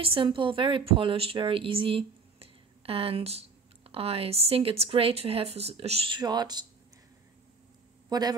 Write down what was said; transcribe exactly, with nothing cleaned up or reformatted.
Simple, very polished, very easy, and I think it's great to have a short whatever.